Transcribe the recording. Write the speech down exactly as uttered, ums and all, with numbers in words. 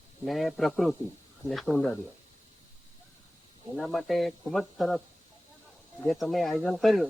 ને પ્રકૃતિ ને સૌંદર્ય, એના માટે ખૂબ જ સરસ જે તમે આયોજન કર્યું.